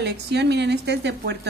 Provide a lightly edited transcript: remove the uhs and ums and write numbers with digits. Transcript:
Colección, miren, este es de Puerto